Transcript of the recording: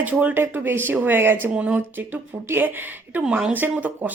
ঝোলটা একটু বেশি হয়ে গেছে মনে হচ্ছে, একটু ফুটিয়ে একটু মাংসের মতো।